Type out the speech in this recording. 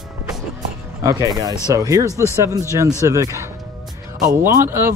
Okay guys, so here's the 7th gen Civic. A lot of